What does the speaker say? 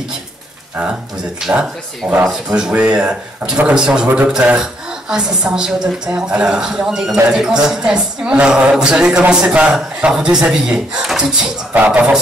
Hein, vous êtes là, on va un petit peu jouer, un petit peu comme si on jouait au docteur. Ah, c'est ça, on joue au docteur, on fait Alors, des bilans, des tests, des consultations. Alors, vous allez commencer par vous déshabiller. Tout de suite. Pas forcément.